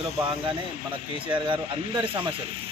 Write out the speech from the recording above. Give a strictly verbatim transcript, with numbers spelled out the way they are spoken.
భాగంగానే మన కేసీఆర్ గారు అందరి సమస్యలు.